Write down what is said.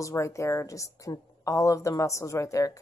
Right there, just all of the muscles right there.